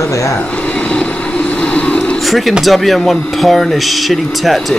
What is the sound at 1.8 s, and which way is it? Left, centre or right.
Vehicle, centre.